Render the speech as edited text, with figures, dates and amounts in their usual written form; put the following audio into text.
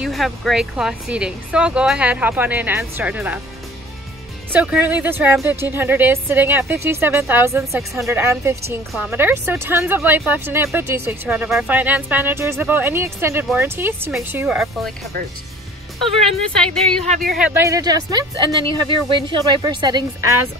You have gray cloth seating. So I'll go ahead, hop on in and start it up. So currently this Ram 1500 is sitting at 57,615 kilometers. So tons of life left in it, but do speak to one of our finance managers about any extended warranties to make sure you are fully covered. Over on this side there you have your headlight adjustments, and then you have your windshield wiper settings as